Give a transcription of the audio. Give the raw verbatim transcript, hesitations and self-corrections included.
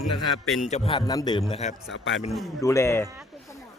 นะครับเป็นเจ้าภาพน้ำดื่มนะครับ สาวปานเป็นดูแล